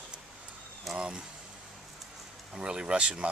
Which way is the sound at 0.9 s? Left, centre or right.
Centre.